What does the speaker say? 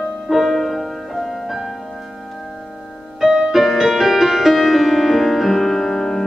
(no speech)